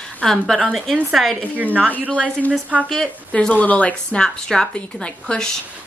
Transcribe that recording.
But on the inside, if you're not utilizing this pocket, there's a little like snap strap that you can like push.